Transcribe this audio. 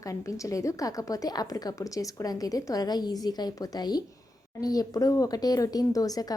అనిపించలేదు. కాకపోతే అప్పటికప్పుడు చేసుకోవడానికి అయితే త్వరగా ఈజీగా అయిపోతాయి. కానీ ఎప్పుడూ ఒకటే రొటీన్ దోశ.